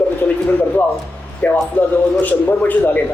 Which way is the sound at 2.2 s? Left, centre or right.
Left.